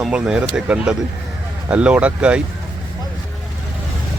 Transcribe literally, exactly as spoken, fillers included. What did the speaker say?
നമ്മൾ നേരത്തെ കണ്ടത്. നല്ല ഉടക്കായി.